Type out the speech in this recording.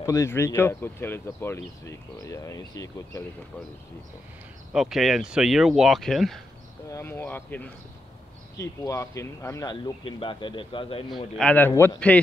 Police vehicle? Yeah, I could tell it's a police vehicle. Yeah, you see, you could tell it's a police vehicle. Okay, and so you're walking. I'm walking, keep walking. I'm not looking back at it because I know they're And at what pace?